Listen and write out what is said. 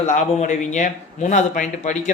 லாபம் அடைவீங்க. மூணாவது பாயிண்ட், படிக்கிற.